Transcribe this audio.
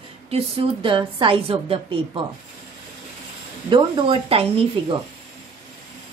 to suit the size of the paper. Don't do a tiny figure.